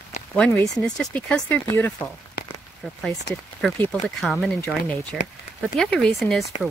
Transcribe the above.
One reason is just because they're beautiful, for a place for people to come and enjoy nature. But the other reason is for